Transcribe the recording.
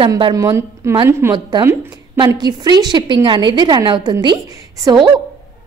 December month మొత్తం మనకి free shipping అనేది రన్ అవుతుంది. సో.